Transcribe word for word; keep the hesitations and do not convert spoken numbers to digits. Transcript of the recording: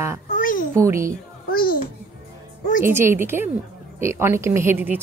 পুরি। এই যে এইদিকে অনেকে মেহেদি দিচ্ছে।